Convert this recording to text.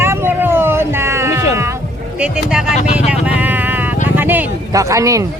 Moro na titinda kami ng mga kakanin. Kakanin.